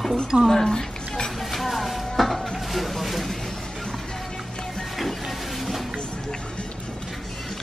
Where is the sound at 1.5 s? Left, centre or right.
Centre.